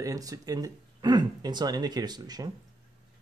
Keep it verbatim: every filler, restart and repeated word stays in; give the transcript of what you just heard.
In, in, insulin indicator solution.